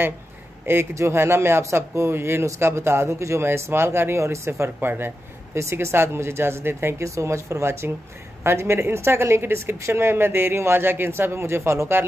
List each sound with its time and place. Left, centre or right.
0.7 s speech: right
4.7 s speech: right
5.6 s speech: right
7.1 s speech: right